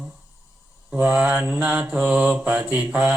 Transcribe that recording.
Vaṇṇado paṭibhāṇado